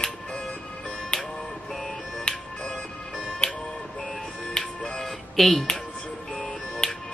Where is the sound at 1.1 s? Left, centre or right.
Centre.